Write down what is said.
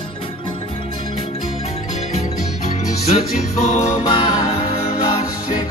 Searching for my lost.